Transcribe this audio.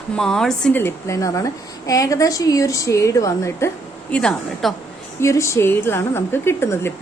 മാൾസിന്റെ lip ലൈനറാണ്. ഏകദേശം ഈ ഒരു ഷെയ്ഡ് വന്നിട്ട് ഇതാണ് കേട്ടോ. ഈ ഒരു ഷെയ്ഡിലാണ് നമുക്ക് കിട്ടുന്നത് ലിപ്.